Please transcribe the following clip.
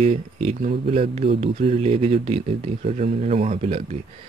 एक नंबर पे लग गई और दूसरी रिले के जो तीसरा टर्मिनल है वहाँ पे लग गई।